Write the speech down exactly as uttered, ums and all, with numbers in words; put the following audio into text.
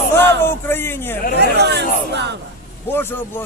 Слава Україні! Героям слава! Божого благословення!